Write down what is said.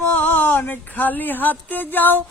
মন খালি হাতে যাও।